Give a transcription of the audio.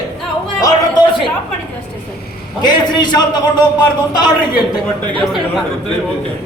Order ತೋರಿಸಿ. Stop ಮಾಡಿದ್ವಿ ಅಷ್ಟೇ ಸರ್. ಕೇಸರಿ ಶಾಲ್ ತಗೊಂಡು ಹೋಗ್ಬಾರ್ದು ಅಂತ ಆರ್ಡರ್ ಇದೆಯಂತೆ. ಮಟ್ಟಿಗೆ ಅವ್ರಿಗೆ ಆರ್ಡರ್ ಇದ್ರೆ ಓಕೆ.